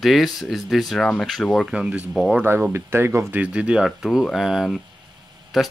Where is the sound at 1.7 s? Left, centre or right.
Centre.